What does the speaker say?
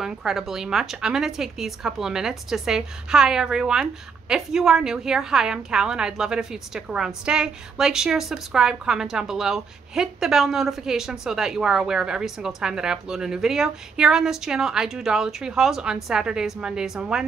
Incredibly much. I'm going to take these couple of minutes to say hi, everyone. If you are new here, hi, I'm Calyn. I'd love it if you'd stick around, stay, like, share, subscribe, comment down below, hit the bell notification so that you are aware of every single time that I upload a new video. Here on this channel, I do Dollar Tree hauls on Saturdays, Mondays, and Wednesdays.